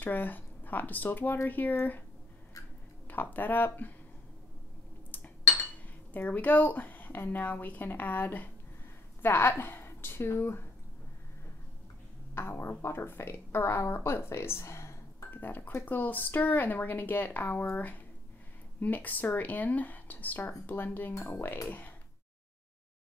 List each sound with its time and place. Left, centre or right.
0.0 s speech: left
3.1 s speech: left
5.1 s a sound: left
6.1 s a woman's voice: left
12.4 s speech: left
15.3 s speech: left